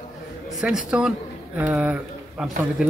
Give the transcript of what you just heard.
Sandstone, I'm sorry, the